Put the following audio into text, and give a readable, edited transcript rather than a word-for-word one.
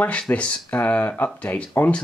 Flash this update onto